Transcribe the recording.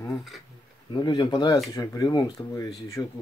Ну, людям понравится, что-нибудь придумаем с тобой, если еще.